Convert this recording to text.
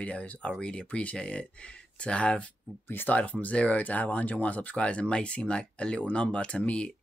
Videos. I really appreciate it. To have, we started off from zero to have 101 subscribers, it may seem like a little number to me.